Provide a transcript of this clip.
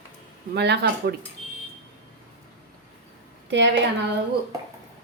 மிளகாய் பொடி தேவையான அளவு.